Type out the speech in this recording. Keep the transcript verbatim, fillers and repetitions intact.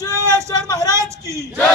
विश्वेश्वर महाराज की।